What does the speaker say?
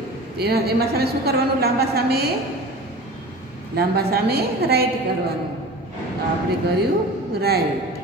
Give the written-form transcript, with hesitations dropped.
એમાં સામે શું કરવાનું? લાંબા સામે રાઈટ કરવાનું. તો આપણે કર્યું રાઈટ.